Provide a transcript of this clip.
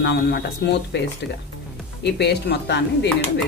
అనమాట, స్మూత్ పేస్ట్గా. ఈ పేస్ట్ మొత్తాన్ని దీనిలో.